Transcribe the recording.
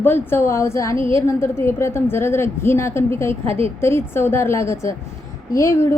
Double चव आवच। आणि येर नंतर तू ये पर तम जरा जरा घी नाकन भी काही खादे तरी चवदार लागच। ये व्हिडिओ।